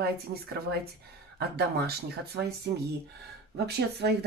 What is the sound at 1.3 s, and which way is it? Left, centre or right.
Speech, right.